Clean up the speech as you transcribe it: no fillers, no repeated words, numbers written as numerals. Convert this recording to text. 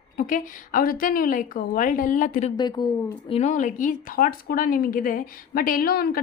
Okay, ಅವ್ರ ಜೊತೆ ನೀವು ಲೈಕ್ ವರ್ಲ್ಡೆಲ್ಲ ತಿರುಗಬೇಕು, ಲೈಕ್ ಈ ಥಾಟ್ಸ್ ಕೂಡ ನಿಮಗಿದೆ. ಬಟ್ ಎಲ್ಲೋ ಒಂದು ಕಡೆ.